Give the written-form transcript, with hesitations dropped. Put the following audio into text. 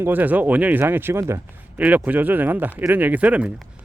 곳에서 5년 이상의 직원들 인력 구조조정한다 이런 얘기 들으면요.